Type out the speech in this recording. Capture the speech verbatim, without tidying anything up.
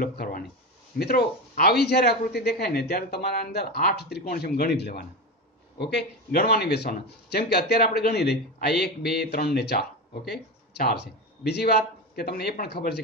કરવાની. મિત્રો, આવી જ્યારે આકૃતિ દેખાય ને ત્યારે તમારા અંદર આઠ ત્રિકોણ છે એમ ગણી જ લેવાના. ઓકે, ગણવાની બેસવાના. જેમ કે અત્યારે આપણે ગણી લઈએ, આ એક, બે, ત્રણ ને ચાર. ઓકે, ચાર છે. બીજી વાત કે તમને એ પણ ખબર છે.